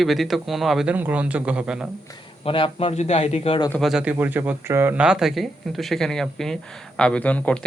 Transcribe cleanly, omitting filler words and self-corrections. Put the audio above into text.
ব্যতীত কোনো আবেদন গ্রহণযোগ্য হবে না। মানে আপনার যদি আইডি কার্ড অথবা জাতীয় পরিচয়পত্র না থাকে, কিন্তু সেখানে আপনি আবেদন করতে।